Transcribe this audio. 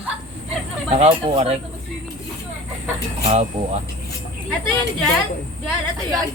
Nakaupo ka, Rek. Nakaupo ka. Ito yun, Jel. Jel, ito yun.